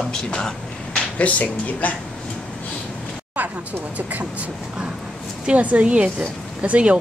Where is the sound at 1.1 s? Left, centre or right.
Left.